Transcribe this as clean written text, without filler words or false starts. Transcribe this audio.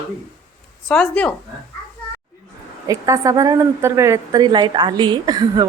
Sauce देऊ. एक तासाभरानंतर वेळेत तरी लाईट आली.